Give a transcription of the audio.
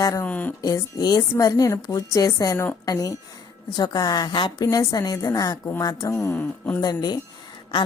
వేసి మరి నేను పూజ చేశాను అని ఒక హ్యాపీనెస్ అనేది నాకు మాత్రం ఉందండి.